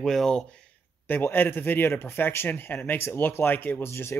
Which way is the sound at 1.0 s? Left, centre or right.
Left.